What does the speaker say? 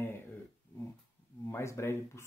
O mais breve possível.